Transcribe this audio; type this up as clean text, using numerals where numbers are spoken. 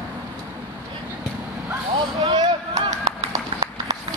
Aferin.